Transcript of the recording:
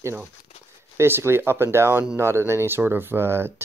You know, basically up and down, not in any sort of